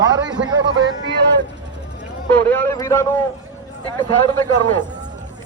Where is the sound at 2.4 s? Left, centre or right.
Centre.